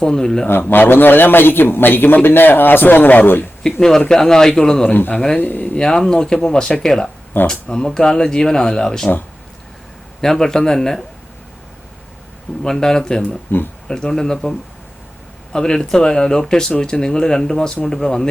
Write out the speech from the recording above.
കുഴപ്പമൊന്നുമില്ല. മാറുമെന്ന് പറഞ്ഞാൽ മരിക്കുമ്പോൾ പിന്നെ അസുഖം അങ്ങ് മാറുമല്ലോ. കിഡ്നി വർക്ക് അങ്ങ് ആയിക്കോളൂ എന്ന് പറയും. അങ്ങനെ ഞാൻ നോക്കിയപ്പോൾ വശക്കേടാ, നമുക്കാണല്ലോ ജീവനാണല്ലോ ആവശ്യം. ഞാൻ പെട്ടെന്ന് തന്നെ വണ്ടാനത്ത് ചെന്ന് എടുത്തുകൊണ്ട് നിന്നപ്പം അവരെടുത്ത ഡോക്ടേഴ്സ് ചോദിച്ചു, നിങ്ങൾ 2 മാസം കൊണ്ട് ഇവിടെ വന്നില്ല.